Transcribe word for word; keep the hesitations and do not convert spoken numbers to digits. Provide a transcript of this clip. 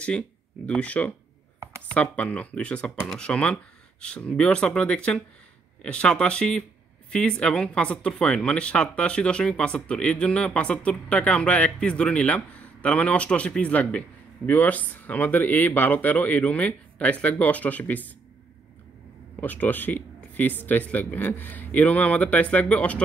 দুইশো ছাপ্পান্ন, দুইশো ছাপ্পান্ন সমান, ভিউয়ার্স আপনারা দেখছেন সাতাশি পিস এবং পঁচাত্তর পয়েন্ট, মানে সাতাশি দশমিক পঁচাত্তর। এর জন্য পঁচাত্তর টাকা আমরা এক পিস ধরে নিলাম, তার মানে অষ্টআশি পিস লাগবে। ভিউয়ার্স আমাদের এই বারো তেরো এই রুমে টাইলস লাগবে অষ্টআশি পিস, অষ্টআশি পিস টাইলস লাগবে। হ্যাঁ, এই রুমে আমাদের টাইলস লাগবে অষ্ট।